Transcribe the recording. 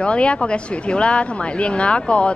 咗呢一個嘅薯條啦，同埋另外一個。